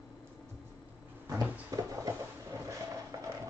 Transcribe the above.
Right?